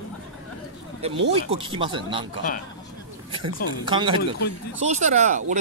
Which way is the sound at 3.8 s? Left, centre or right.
Centre.